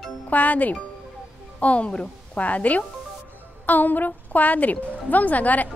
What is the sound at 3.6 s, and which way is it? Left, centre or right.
A woman's voice, left.